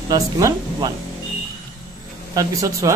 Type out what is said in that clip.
Plus কিমান? 1। তাৰপিছত চোৱা।